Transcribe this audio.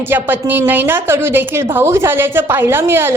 त्यांच्या पत्नी नैना कडू देखील भावूक झाल्याचं पाहायला मिळालं.